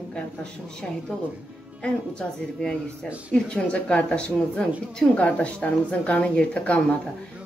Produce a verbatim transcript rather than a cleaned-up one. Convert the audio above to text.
Qardaşım şəhid olub, ən uca zirvəyə yüksəlib. İlk öncə qardaşımızın, bütün qardaşlarımızın qanı yerdə qalmadı.